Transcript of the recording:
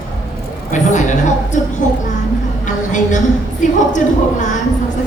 ไปเท่าไหร่แล้วนะ 6.6 ล้านค่ะ อะไรนะ 16.6 ล้าน.